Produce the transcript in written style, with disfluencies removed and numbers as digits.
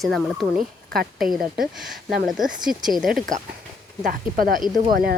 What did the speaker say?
നമ്മൾ തുണി കട്ട് ചെയ്തിട്ട് നമ്മളിത് സ്റ്റിച്ച് ചെയ്തെടുക്കാം. ഇതാ ഇപ്പോൾ ദാ ഇതുപോലെയാണ്.